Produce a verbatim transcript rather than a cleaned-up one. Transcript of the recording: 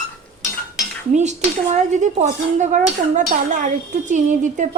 মিষ্টি তোমরা যদি পছন্দ করো তোমরা তাহলে আরেকটু চিনি দিতে।